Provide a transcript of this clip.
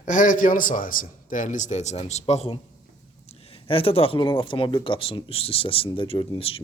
Həyətyanı sahəsi, dəyərli izləyicilərimiz, baxın. Həyətə daxil olan avtomobil qapısının üst hissəsində gördüyünüz kimi.